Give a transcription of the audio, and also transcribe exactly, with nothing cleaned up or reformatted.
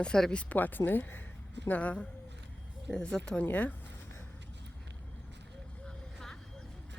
Serwis płatny na Zatonie.